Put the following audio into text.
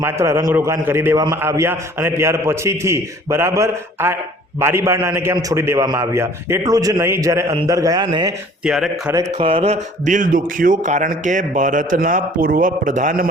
માત્ર રંગરોગાન કરી દેવામાં આવ્યા અને ત્યાર પછીથી બરાબર આ બારી બારણાને કેમ છોડી દેવામાં આવ્યા? એટલું જ નહીં, જ્યારે અંદર ગયા ને ત્યારે ખરેખર દિલ દુખ્યું, કારણ કે ભારતના પૂર્વ પ્રધાનમંત્રી.